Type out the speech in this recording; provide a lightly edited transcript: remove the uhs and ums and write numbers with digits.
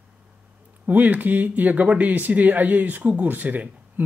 Wiilkii iyo gabadhii sidii ayay isku guursadeen.